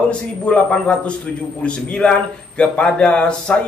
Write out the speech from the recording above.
1879 kepada